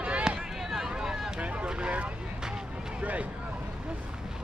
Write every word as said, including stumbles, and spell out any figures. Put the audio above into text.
Trent, over there. Straight.